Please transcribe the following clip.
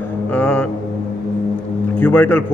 Cubital.